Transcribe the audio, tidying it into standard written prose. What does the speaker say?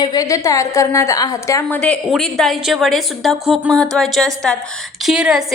नैवेद्य तयार करणार आहात त्यामध्ये उडीद डाळीचे वडेसुद्धा खूप महत्त्वाचे असतात. खीर असेल.